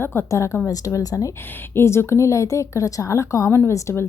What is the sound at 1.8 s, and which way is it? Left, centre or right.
Speech, left.